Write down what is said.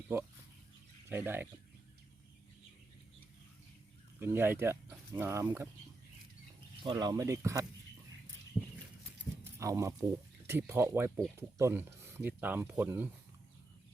ก็ ใช้ได้ครับ ส่วนใหญ่จะงามครับ เพราะเราไม่ได้คัด เอามาปลูกที่เพาะไว้ปลูกทุกต้นนี่ตามผล